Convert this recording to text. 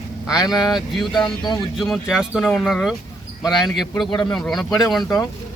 ఆయన జీవితాంతం ఉద్యమం చేస్తూనే ఉన్నారు. మరి ఆయనకి ఎప్పుడు కూడా మేము రుణపడే ఉంటాం.